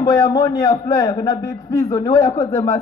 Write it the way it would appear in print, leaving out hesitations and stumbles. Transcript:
Ya Monia Fleur na Big Fizzo niwe yakoze.